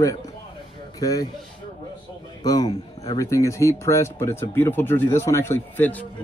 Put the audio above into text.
Rip. Okay. Boom. Everything is heat pressed, but it's a beautiful jersey. This one actually fits